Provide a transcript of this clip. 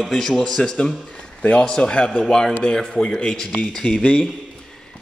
Visual system. They also have the wiring there for your HD TV.